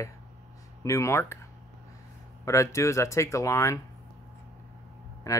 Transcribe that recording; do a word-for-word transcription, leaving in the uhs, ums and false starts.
New mark. What I do is I take the line and I